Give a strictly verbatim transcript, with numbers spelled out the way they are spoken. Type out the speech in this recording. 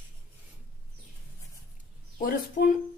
ஒரு ஸ்பூன்.